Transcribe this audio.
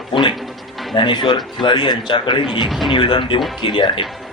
पुणे ज्ञानेश्वर खिलारी यांच्याकडे लेखी निवेदन देऊन केले आहे.